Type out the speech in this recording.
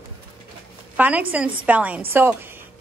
Phonics and spelling. So